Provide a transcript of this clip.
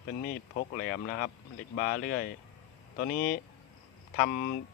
เป็นมีดพกแหลมนะครับ เหล็กบาเลื่อย ตัวนี้ ทำ